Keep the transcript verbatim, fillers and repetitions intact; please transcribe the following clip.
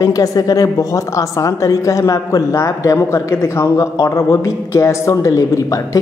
कैसे करें, बहुत आसान तरीका है। मैं आपको लाइव डेमो करके दिखाऊंगा ऑर्डर, वो भी cash on delivery पर, ठीक।